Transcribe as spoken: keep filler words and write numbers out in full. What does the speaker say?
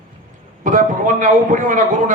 બધા ભગવાનને આવવું પડ્યું, એના ગુરુને.